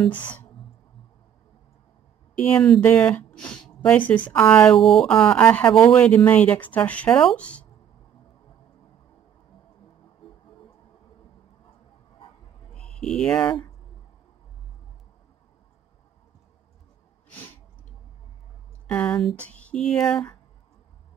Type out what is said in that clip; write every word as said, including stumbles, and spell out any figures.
In the places I will, uh, I have already made extra shadows. Here and here.